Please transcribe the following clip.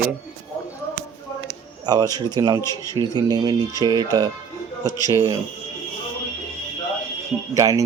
আবার সিঁড়িতে নামছি, সিঁড়িতে নেমে নিচে এটা হচ্ছে ডাইনিং।